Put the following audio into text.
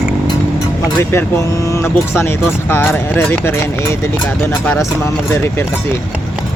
Mag-repair kung nabuksan ito saka re-repair yan, eh delikado na para sa mga magre-repair kasi.